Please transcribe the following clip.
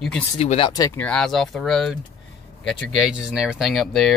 You can see without taking your eyes off the road. Got your gauges and everything up there.